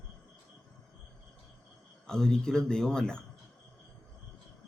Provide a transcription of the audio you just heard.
അതൊരിക്കലും ദൈവമല്ല.